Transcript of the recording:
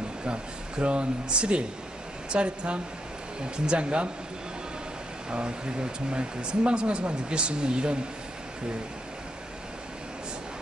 그러니까 그런 스릴, 짜릿함, 긴장감, 그리고 정말 그 생방송에서만 느낄 수 있는 이런 그.